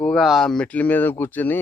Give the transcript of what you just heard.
ఎక్కువగా ఆ మెట్ల మీద కూర్చొని.